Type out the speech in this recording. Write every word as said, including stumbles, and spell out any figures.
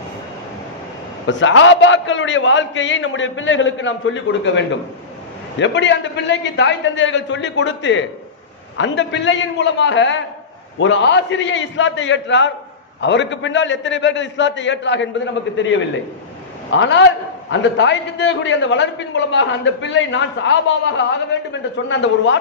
சஹாபாக்களுடைய வாழ்க்கையை நம்முடைய பிள்ளைகளுக்கு நாம் சொல்லிக் கொடுக்க வேண்டும். எப்படி அந்த பிள்ளைக்கு தாய் தந்தையர்கள் சொல்லிக் கொடுத்து அந்த பிள்ளையின் மூலமாக ஒரு ஆசிரியை இஸ்லாத்தை ஏற்றார். அவருக்கு பின்னால் எத்தனை பேர்கள் இஸ்லாத்தை ஏற்றார்கள் என்பது நமக்கு தெரியவில்லை. ஆனால் அந்த தாய் தந்தையர்களுடைய அந்த வளர்ப்பின் மூலமாக அந்த பிள்ளை நான் சஹாபாவாக ஆக வேண்டும் என்று சொன்ன அந்த ஒரு வார்த்தை.